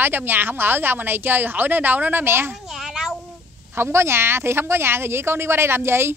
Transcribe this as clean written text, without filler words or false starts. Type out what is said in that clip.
Ở trong nhà không ở ra mà này chơi hỏi nó đâu, nó nói mẹ. Có nhà đâu. Không có nhà thì không có nhà rồi vậy con đi qua đây làm gì?